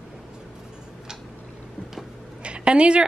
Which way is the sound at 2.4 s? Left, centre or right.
Right.